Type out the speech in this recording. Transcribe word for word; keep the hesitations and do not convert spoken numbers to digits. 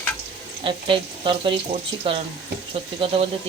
একটাই তরকারি করছি, কারণ সত্যি কথা বলতে।